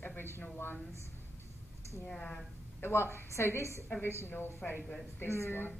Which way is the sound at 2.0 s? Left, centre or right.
Centre.